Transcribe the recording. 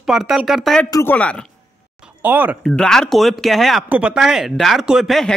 पड़ताल करता है ट्रूकॉलर। और डार्क वेब क्या है आपको पता है? डार्क वेब है।